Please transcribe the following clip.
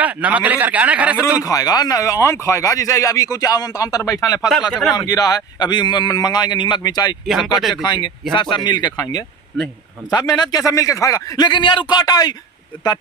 नमक लेकर के आना घरे से। अमरूद खाएगा न, आम खाएगा, जैसे अभी कुछ आम तर बैठा है, फर्स्ट क्लास आम गिरा है, अभी मंगाएंगे नीमक मिर्चाई, सब काट के खाएंगे, सब मिल के खाएंगे। नहीं, हम सब मेहनत किया, सब मिल के खाएगा। लेकिन यार उ काटा है।